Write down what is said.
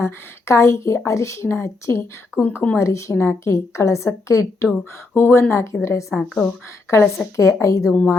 ಕಾಯಿಗೆ ಅರಿಶಿನ ಹಚ್ಚಿ, ಕುಂಕುಮ ಅರಿಶಿನ ಹಾಕಿ ಕಳಸಕ್ಕೆ ಇಟ್ಟು ಹೂವನ್ನು ಹಾಕಿದರೆ ಸಾಕು, ಕಳಸಕ್ಕೆ 5.